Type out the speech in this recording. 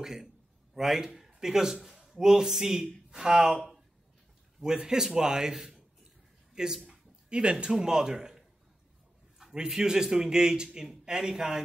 Right? Because we'll see how with his wife is even too moderate, refuses to engage in any kind.